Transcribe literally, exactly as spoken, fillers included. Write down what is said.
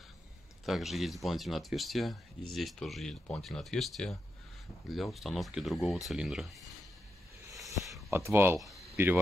Также есть дополнительное отверстие, и здесь тоже есть дополнительное отверстие для установки другого цилиндра. Отвал переворачивается.